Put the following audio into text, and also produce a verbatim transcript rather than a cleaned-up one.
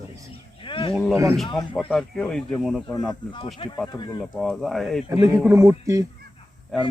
মূল্যবান সম্পদ আর কি ওই যে মনে করেন আপনি কোষ্ঠী পাথরগুলো পাওয়া যায়। এমনি কি কোনো মূর্তি? এর।